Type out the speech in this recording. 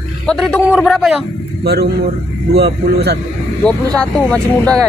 Kau terhitung umur berapa ya? Baru umur 21. 21, masih muda guys.